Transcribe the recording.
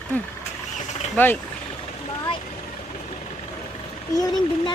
Bye. Bye. Evening dinner.